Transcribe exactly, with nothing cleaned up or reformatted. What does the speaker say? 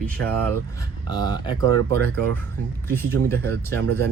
বিশাল একরের পর একর কৃষি জমি দেখা যাচ্ছে। আমরা জানি।